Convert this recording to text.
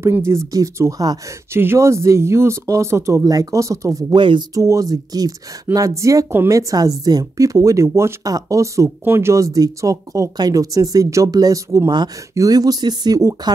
Bring this gift to her. She just dey use all sort of words towards the gift. Na there commenters dem, people wey dey watch her also come just dey talk all kind of things, say jobless woman, you even see who carry.